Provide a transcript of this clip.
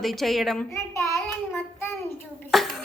చేయడం. నా టాలెంట్ మొత్తం చూపిస్తాను.